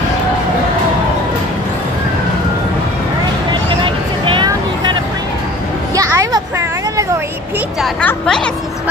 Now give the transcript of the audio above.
Yeah, I have a plan. I'm gonna go eat pizza. Not fancy.